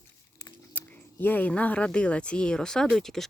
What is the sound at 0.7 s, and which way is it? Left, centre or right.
Speech, left.